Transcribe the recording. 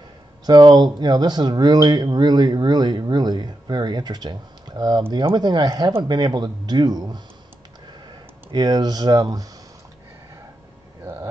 So, you know, this is really, really, really, really very interesting. The only thing I haven't been able to do is